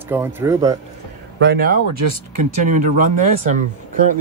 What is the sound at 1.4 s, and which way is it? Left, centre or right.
Speech, right.